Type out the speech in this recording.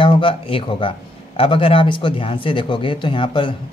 होगा, 1 होगा। अब अगर आप इसको ध्यान से देखोगे तो यहाँ पर